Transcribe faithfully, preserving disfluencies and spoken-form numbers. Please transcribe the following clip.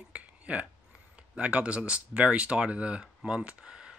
Yeah. I got this at the very start of the month.